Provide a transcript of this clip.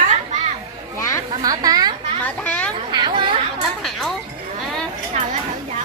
Dạ, bà Mợ Tám. Mợ Tám Thảo á, Tám Thảo. À. Trời ơi.